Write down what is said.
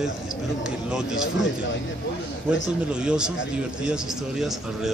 Espero que lo disfruten. Cuentos melodiosos, divertidas historias alrededor.